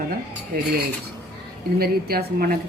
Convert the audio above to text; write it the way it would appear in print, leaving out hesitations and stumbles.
Ready ஆயிடுச்சு. இதுமாரி வித்தியாசமான.